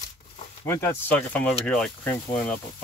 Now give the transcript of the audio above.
Wouldn't that suck if I'm over here like crinkling up a